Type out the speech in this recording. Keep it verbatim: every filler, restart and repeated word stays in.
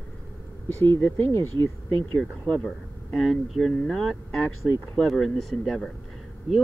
You see, the thing is, you think you're clever, and you're not actually clever in this endeavor. You